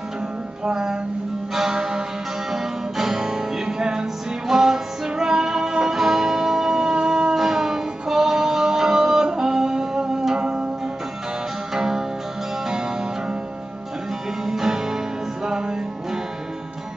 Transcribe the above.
Plan. You can see what's around the corner, and it feels like walking.